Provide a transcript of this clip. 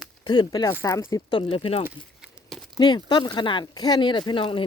ถื่นไปแล้ว30ต้นเลยพี่น้อง นี่ต้นขนาดแค่นี้แหละพี่น้องนี่